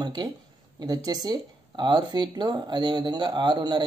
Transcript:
మనకి ఇది వచ్చేసి 6 ఫీట్లు, అదేవిధంగా 6.5.